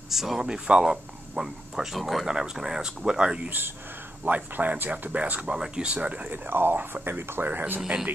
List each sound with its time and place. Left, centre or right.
0.1 s speech: centre
0.4 s speech: centre
3.4 s speech: right
5.5 s speech: centre
6.3 s speech: right